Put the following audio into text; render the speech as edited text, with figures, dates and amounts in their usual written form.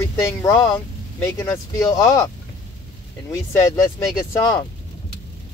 Everything wrong, making us feel off. And we said, let's make a song.